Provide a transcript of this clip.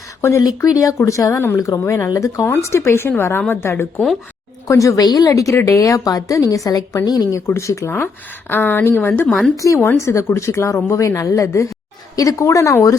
கொஞ்சம் லிக்விடியாக குடிச்சாதான் நம்மளுக்கு ரொம்பவே நல்லது. கான்ஸ்டிபேஷன் வராமல் தடுக்கும். கொஞ்சம் வெயில் அடிக்கிற டேயாக பார்த்து நீங்கள் செலக்ட் பண்ணி நீங்கள் குடிச்சிக்கலாம். நீங்கள் வந்து மந்த்லி ஒன்ஸ் இதை குடிச்சிக்கலாம், ரொம்பவே நல்லது. இது கூட நான் ஒரு